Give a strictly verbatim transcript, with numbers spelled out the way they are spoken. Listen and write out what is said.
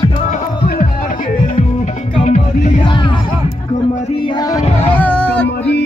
Top लागेलू। कमरिया कमरिया कमरिया।